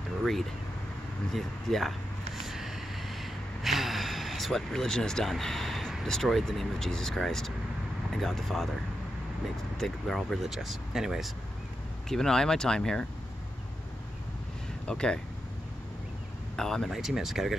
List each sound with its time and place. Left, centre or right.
0.2 s speech: centre
2.4 s gasp: centre
5.3 s speech: centre
9.8 s speech: centre
12.1 s speech: centre
14.9 s speech: centre
16.5 s speech: centre
16.9 s speech: centre